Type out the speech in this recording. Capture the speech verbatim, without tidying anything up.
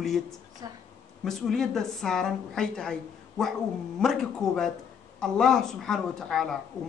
Sax. Mas-uuliyadda saaran waxay tahay wax uu marka koowaad Allah subxaana wa tacaala uu.